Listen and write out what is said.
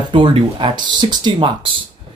I've told you, at 60 marks.